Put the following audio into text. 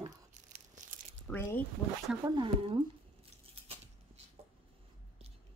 Wait, bubuksan ko lang.